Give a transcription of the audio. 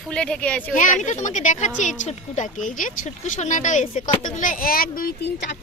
ফুলে ঢেকে আছে। হ্যাঁ, আমি তো তোমাকে দেখাচ্ছি এই ছুটকুটাকে, এই যে ছুটকু সোনাটাও এসে কতগুলো, 1 2 3 4।